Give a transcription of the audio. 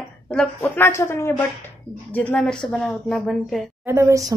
मतलब उतना अच्छा तो नहीं है, बट जितना मेरे से बना उतना बन के। By the way.